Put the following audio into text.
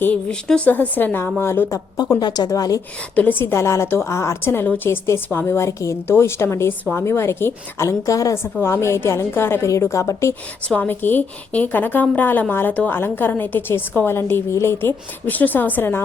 విష్ణు సహస్రనామాలు తప్పకుండా చదవాలి. తులసి దళాలతో ఆ అర్చనలు చేస్తే స్వామివారికి ఎంతో ఇష్టమండి. స్వామివారికి అలంకార, స్వామి అయితే అలంకార ప్రియుడు కాబట్టి స్వామికి కనకాంబరాల మాలతో అలంకరణ అయితే చేసుకోవాలండి. వీలైతే విష్ణు సహస్రనామాలు.